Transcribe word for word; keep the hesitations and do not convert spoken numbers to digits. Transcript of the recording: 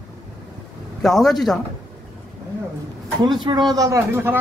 क्या हो गया चीचा? फुल स्पीड में डाल रहा, डील खराब।